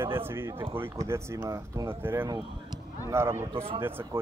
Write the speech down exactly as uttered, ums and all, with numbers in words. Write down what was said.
Dece, vidite koliko dece ima tu na terenu. Naravno, to su deca koja